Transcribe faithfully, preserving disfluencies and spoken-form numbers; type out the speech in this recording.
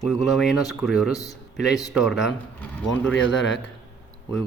Uygulamayı nasıl kuruyoruz? Play Store'dan Wonder yazarak.